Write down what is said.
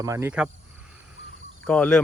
ประมาณนี้ครับ ก็เริ่ม